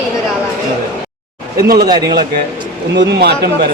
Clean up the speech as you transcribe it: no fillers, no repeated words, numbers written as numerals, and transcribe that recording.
ചെയ്യുന്ന ഒരാളാണ്. എന്നുള്ള കാര്യങ്ങളൊക്കെ ഒന്നൊന്ന് മാറ്റം.